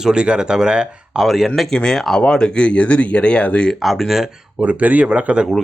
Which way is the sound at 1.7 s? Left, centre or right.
Centre.